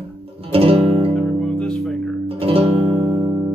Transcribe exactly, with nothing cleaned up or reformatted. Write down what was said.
And remove this finger.